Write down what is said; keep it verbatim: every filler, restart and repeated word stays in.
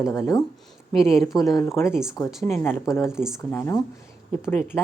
ఉలవలు. మీరు ఎరుపు ఉలవలు కూడా తీసుకోవచ్చు. నేను నలుపు ఉలవలు తీసుకున్నాను. ఇప్పుడు ఇట్లా.